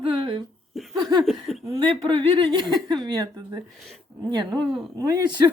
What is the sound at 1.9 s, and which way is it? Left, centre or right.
Speech, right.